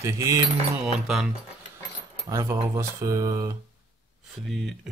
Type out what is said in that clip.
Heben und dann einfach auch was für die.